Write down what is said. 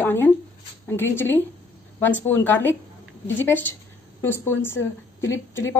Onion and green chilli, 1 spoon garlic ginger paste, 2 spoons chilli.